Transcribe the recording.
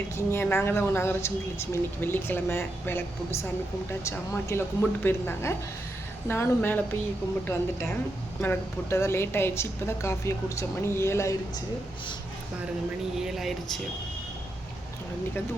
இருக்கீங்க? நாங்கள் தான் உங்கள் நாகராஜ் லட்சுமி. இன்றைக்கி வெள்ளிக்கிழமை, விளக்கு போட்டு சாமி கும்பிட்டாச்சு. அம்மா கீழே கும்பிட்டு போயிருந்தாங்க, நானும் மேலே போய் கும்பிட்டு வந்துட்டேன். விளக்கு போட்டு தான் லேட் ஆயிடுச்சு. இப்போ தான் காஃபியை குடித்தேன். மணி 7 ஆயிடுச்சு. பாருங்கள், மணி 7 ஆயிடுச்சு. இன்றைக்கி வந்து.